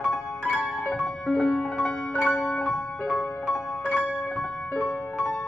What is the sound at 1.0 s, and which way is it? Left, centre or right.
Music, centre.